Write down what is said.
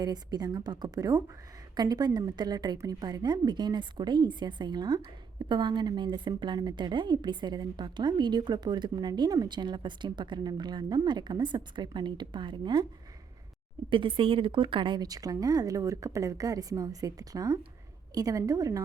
Recipe தாங்க பார்க்க போகிறோம். கண்டிப்பாக இந்த மெத்தடில் ட்ரை பண்ணி பாருங்கள். பிகைனர்ஸ் கூட ஈஸியாக செய்யலாம். இப்போ வாங்க நம்ம இந்த சிம்பிளான மெத்தடை எப்படி செய்கிறதுன்னு பார்க்கலாம். வீடியோக்குள்ளே போகிறதுக்கு முன்னாடி நம்ம சேனலை ஃபஸ்ட் டைம் பார்க்குற நண்பர்களாக இருந்தால் மறக்காமல் சப்ஸ்கிரைப் பண்ணிவிட்டு பாருங்கள். இப்போ இது செய்கிறதுக்கு ஒரு கடாய் வச்சுக்கலாங்க. அதில் ஒரு கப் அளவுக்கு அரிசி மாவு சேர்த்துக்கலாம். இதை வந்து ஒரு